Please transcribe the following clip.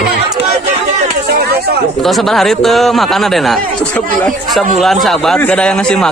Terus sabar hari itu makan ada nak? Sebulan. Sebulan, sahabat, gak ada yang ngasih makan.